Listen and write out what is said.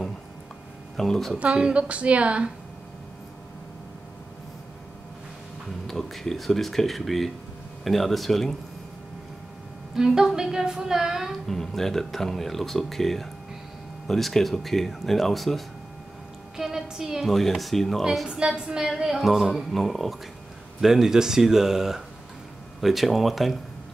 Tongue looks okay. Tongue looks, yeah. Okay, so this cat should be any other swelling? Doc, be careful, ah. Yeah, the tongue, yeah, looks okay. No, this cat is okay. Any ulcers? Cannot see. No, you can see no ulcers. And it's not smelly also. No, okay. Then you just see the. Okay, check one more time.